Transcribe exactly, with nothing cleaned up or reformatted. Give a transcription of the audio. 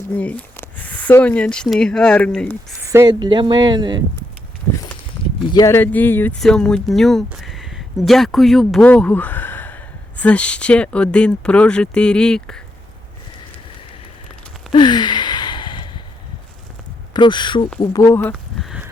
Сонячний, гарний, все для мене. Я радію цьому дню. Дякую Богу за ще один прожитий рік. Прошу у Бога.